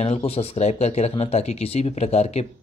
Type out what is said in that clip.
Channel को subscribe करके रखना ताकि किसी भी प्रकार के।